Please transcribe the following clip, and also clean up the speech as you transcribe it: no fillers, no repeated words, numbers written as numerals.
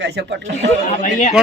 ઝપટ.